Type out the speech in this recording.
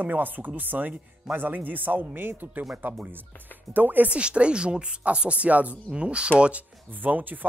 Também o açúcar do sangue, mas além disso aumenta o teu metabolismo. Então esses três juntos, associados num shot, vão te